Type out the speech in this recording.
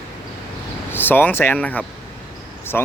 200,000นะครับ